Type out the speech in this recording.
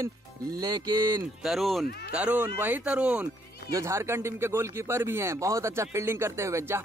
लेकिन तरुण, तरुण वही तरुण जो झारखंड टीम के गोलकीपर भी हैं, बहुत अच्छा फील्डिंग करते हुए।